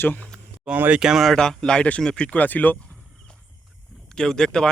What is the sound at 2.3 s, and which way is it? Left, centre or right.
Speech, left.